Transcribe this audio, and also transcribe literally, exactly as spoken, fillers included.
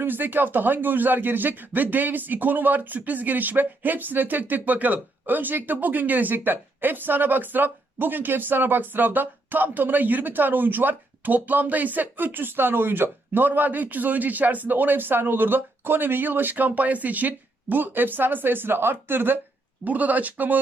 Önümüzdeki hafta hangi oyuncular gelecek ve Davis ikonu var, sürpriz gelişme, hepsine tek tek bakalım. Öncelikle bugün gelecekler. Efsane Box Draw. Bugünkü Efsane Box Draw'da tam tamına yirmi tane oyuncu var. Toplamda ise üç yüz tane oyuncu. Normalde üç yüz oyuncu içerisinde on efsane olurdu. Konami yılbaşı kampanyası için bu efsane sayısını arttırdı. Burada da açıklama